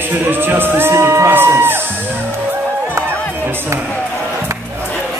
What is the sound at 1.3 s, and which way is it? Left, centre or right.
Music, right.